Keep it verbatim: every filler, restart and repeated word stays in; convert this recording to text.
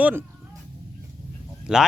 น